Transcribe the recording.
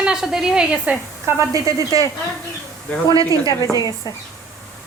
আসো, দেরি হয়ে গেছে, খাবার দিতে দিতে 2:45 বেজে গেছে।